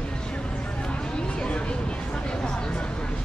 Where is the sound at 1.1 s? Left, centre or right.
Left.